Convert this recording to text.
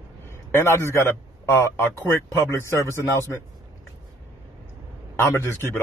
And I just got a quick public service announcement. I'ma just keep it